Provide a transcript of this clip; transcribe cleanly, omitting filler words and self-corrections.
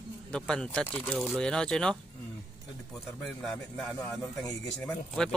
Do pantat si ulo yan, no, Choy, no? So, di putar ba nami na ano-ano ang tanghigis ni man. Way.